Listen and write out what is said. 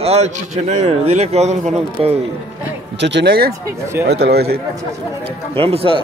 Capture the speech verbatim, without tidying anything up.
Ah, Schwarzenegger, dile que vamos a poner todo. ¿Schwarzenegger? Sí. Ahorita lo voy a decir. Traemos a,